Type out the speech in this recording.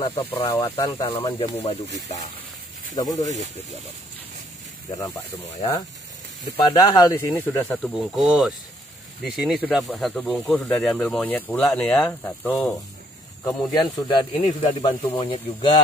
Atau perawatan tanaman jambu madu kita. Sudah mundur aja sedikit, nggak apa-apa. Biar nampak semua ya. Padahal di sini sudah satu bungkus. Di sini sudah satu bungkus, sudah diambil monyet pula nih ya, satu. Kemudian ini sudah dibantu monyet juga.